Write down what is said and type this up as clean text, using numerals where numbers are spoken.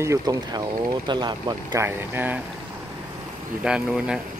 อยู่ตรงแถวตลาดบ่อนไก่นะฮะ อยู่ด้านนู้นนะ